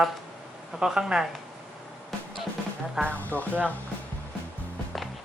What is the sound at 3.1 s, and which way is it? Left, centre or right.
Speech, left.